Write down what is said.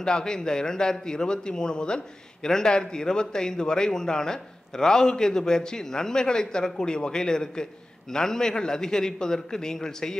இந்த 2023 முதல் 2025 வரை உண்டான ராகு கேது பயிற்சி நன்மைகளை தரக்கூடிய வகையில் இருக்குது. நன்மைகள் அதிகரிப்பதற்கு நீங்கள் செய்ய